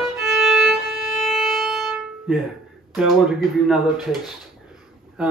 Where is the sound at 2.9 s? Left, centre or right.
Centre.